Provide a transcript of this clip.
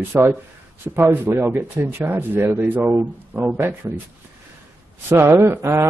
So supposedly I'll get 10 charges out of these old batteries. So.